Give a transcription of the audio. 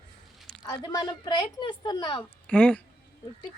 అది మనం ప్రయత్నిస్తున్నాం. ఉట్టి.